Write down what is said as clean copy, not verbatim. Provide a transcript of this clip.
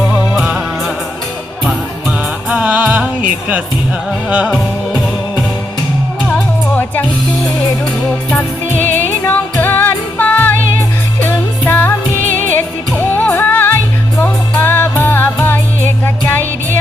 ว่า ปะมาอายก็สิเอา เว้าจังสีดูถูกศักดิ์ศรีน้องเกินไป ถึงสามีสิผู้หายงงป่าบ้าใบก็ใจเดีย